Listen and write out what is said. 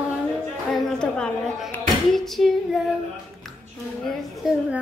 È un'altra parola. You love.